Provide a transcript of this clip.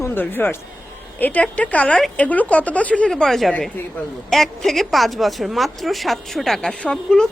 সুন্দর ভিউয়ার্স, এটা একটা কালার। এগুলো কত বছর থেকে পরা যাবে? 1 থেকে 5 বছর। 1 থেকে 5 বছর, মাত্র 700 টাকা। সবগুলো।